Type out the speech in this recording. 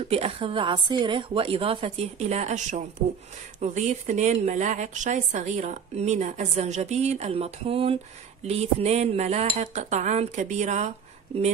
بأخذ عصيره وإضافته إلى الشامبو. نضيف 2 ملاعق شاي صغيرة من الزنجبيل المطحون ل2 ملاعق طعام كبيرة من.